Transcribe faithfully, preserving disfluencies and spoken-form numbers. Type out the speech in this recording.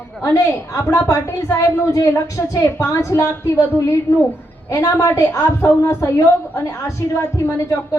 અને આપણા પાટીલ સાહેબનું જે લક્ષ્ય છે પાંચ લાખથી વધુ લીડનું, એના માટે આપ સૌના સહયોગ અને આશીર્વાદથી મને ચોક્કસ.